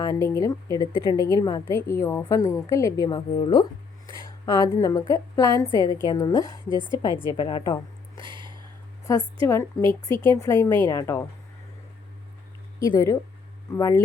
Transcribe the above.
പ്ലാന്റെങ്കിലും എടുത്തിട്ടുണ്ടെങ്കിൽ മാത്രമേ ഈ ഓഫർ നിങ്ങൾക്ക് ലഭ്യമാക്കുകയുള്ളൂ. ആദ്യം നമുക്ക് പ്ലാന്റ്സ് ഏതൊക്കെയാണെന്നൊന്ന് ജസ്റ്റ് പരിചയപ്പെടാം കേട്ടോ. First one Mexican flame vine ആട്ടോ. ഇതൊരു വള്ളി.